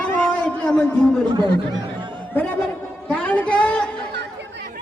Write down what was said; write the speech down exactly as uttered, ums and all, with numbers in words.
હોય એટલે અમને જીવ બળી જાય છે, બરાબર? કારણ કે.